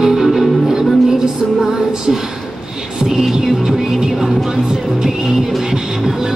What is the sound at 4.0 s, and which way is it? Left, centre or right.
Music, centre.